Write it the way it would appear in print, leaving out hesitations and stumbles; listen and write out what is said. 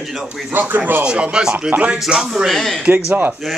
Rock and roll. So basically, the gig's off. Gig's off. Yeah.